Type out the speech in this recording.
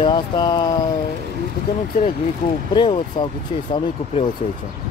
Asta, că nu înțeleg, e cu preoți sau cu ce, sau nu e cu preoți aici?